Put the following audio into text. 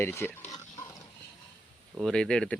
ஆயிடுச்சு. ஒரு இது எடுத்து.